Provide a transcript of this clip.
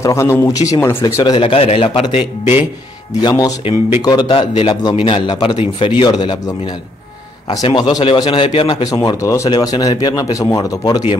Trabajando muchísimo los flexores de la cadera, es la parte B, digamos en B corta del abdominal, la parte inferior del abdominal. Hacemos dos elevaciones de piernas, peso muerto, dos elevaciones de pierna, peso muerto, por tiempo.